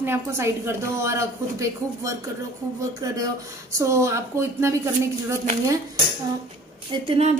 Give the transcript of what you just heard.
अपने आप को साइड कर दो और आप खुद पे खूब वर्क कर रहे हो, खूब वर्क कर रहे हो। सो आपको इतना भी करने की जरूरत नहीं है, इतना।